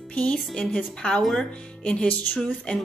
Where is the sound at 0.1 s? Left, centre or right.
Left.